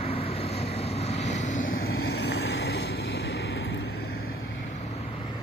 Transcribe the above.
(no speech)